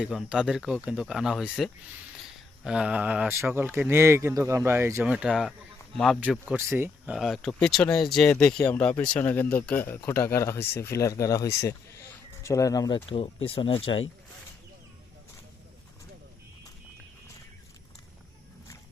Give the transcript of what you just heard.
তাদেরকেও কিন্তু আনা হয়েছে। সকলকে নিয়েই কিন্তু আমরা এই জমিটা মাপজোপ করছি। একটু পিছনে যে দেখি আমরা, পিছনে কিন্তু খোঁটা করা হয়েছে, ফিলার করা হয়েছে। চলেন আমরা একটু পিছনে যাই।